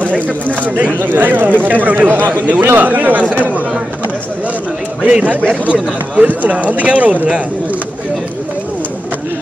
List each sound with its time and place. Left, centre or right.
0.9 s a man's voice: right
5.0 s speech: right